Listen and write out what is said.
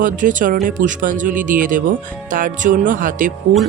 ভদ্রের চরণে পুষ্পাঞ্জলি দিয়ে দেব, তার জন্য হাতে ফুল।